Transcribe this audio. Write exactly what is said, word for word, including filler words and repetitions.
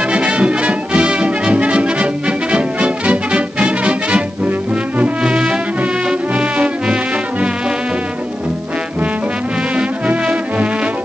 (no speech)